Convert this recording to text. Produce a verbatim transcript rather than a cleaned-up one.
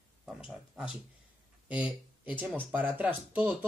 Vamos a ver, ah, sí. Eh, echemos para atrás todo, todo.